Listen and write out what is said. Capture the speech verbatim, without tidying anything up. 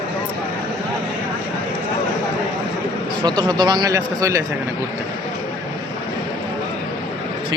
শত শত বাঙালি আজকে চলে আসে এখানে ঘুরতে।